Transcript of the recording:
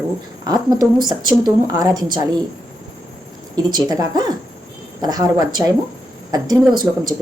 ఆత్మతోనూ సత్యముతోనూ ఆరాధించాలి. ఇది చేతగాక 16వ అధ్యాయము 18వ శ్లోకం.